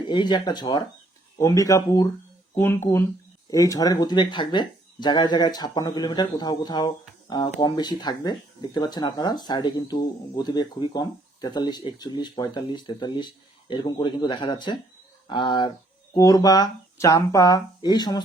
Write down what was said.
এই যে একটা ঝড় অম্বিকাপুর, কুনকুন, এই ঝড়ের গতিবেগ থাকবে জায়গায় জায়গায় 56 কিলোমিটার, কোথাও কোথাও কম বেশি থাকবে। দেখতে পাচ্ছেন আপনারা সাইডে কিন্তু গতিবেগ খুবই কম, 43, 41, 45, 43 এরকম করে কিন্তু দেখা যাচ্ছে। আর কোরবা, চাম্পা এই সমস্ত।